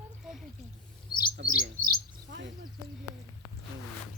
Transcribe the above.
அப்படியா? ம்.